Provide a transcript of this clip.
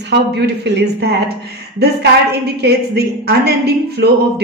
How beautiful is that? This card indicates the unending flow of